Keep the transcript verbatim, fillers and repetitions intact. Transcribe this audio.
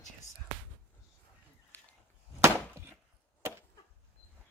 Chesa.